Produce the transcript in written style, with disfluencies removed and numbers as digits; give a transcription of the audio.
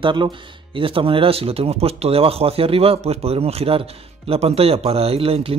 Y de esta manera, si lo tenemos puesto de abajo hacia arriba, pues podremos girar la pantalla para irla inclinando.